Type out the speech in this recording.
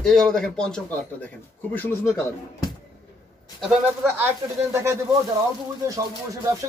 এই হলো দেখেন পঞ্চম কালারটা, দেখেন খুবই সুন্দর সুন্দর কালার। এখন আমি আপনাদের আরেকটা ডিজাইন দেখাই দেবো, যারা অল্প পুঁজিতে স্বল্প পয়সায় ব্যবসা।